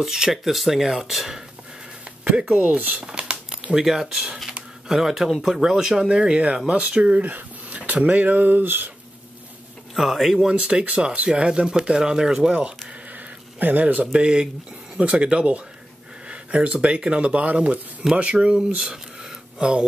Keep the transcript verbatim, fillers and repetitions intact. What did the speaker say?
Let's check this thing out. Pickles. We got, I know I tell them to put relish on there. Yeah, mustard, tomatoes, uh, A one steak sauce. Yeah, I had them put that on there as well. Man, that is a big, looks like a double. There's the bacon on the bottom with mushrooms. Oh,